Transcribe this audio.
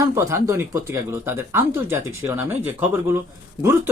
প্রধান দৈনিক পত্রিকাগুলো তাদের আন্তর্জাতিক শিরোনামে যে খবরগুলো গুরুত্ব।